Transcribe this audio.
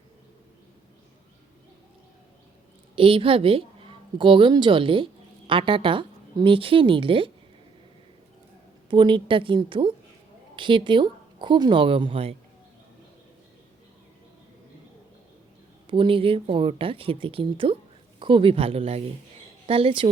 এইভাবে গরম জলে আটাটা মেখে নিলে পনিরটা কিন্তু খেতেও খুব নরম হয়। পনিরের পরোটা খেতে কিন্তু খুবই ভালো লাগে। তাহলে।